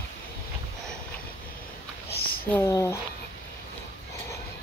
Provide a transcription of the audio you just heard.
So.